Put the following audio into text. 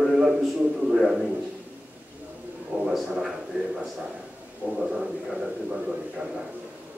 Lela biso tozwa ya mingi. Oyo basalaka te basala, oyo baza na mikanda te bazwa mikanda.